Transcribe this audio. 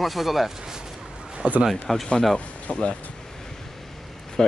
How much have I got left? I don't know. How'd you find out? Top left.